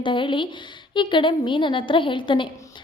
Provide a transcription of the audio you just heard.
ಅಂತ ಹೇಳಿ ಈ ಕಡೆ ಮೀನನ ಹತ್ರ ಹೇಳ್ತಾನೆ.